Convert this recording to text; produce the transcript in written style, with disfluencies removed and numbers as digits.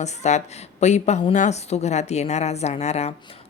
असतात, पै पाहुणा असतो घरात येणारा जाणारा.